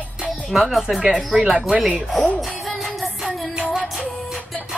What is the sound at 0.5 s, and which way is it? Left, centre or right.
Speech, centre.